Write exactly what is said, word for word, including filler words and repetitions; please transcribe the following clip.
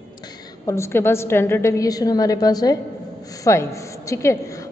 और उसके बाद स्टैंडर्ड डेविएशन हमारे पास है फाइव, ठीक है।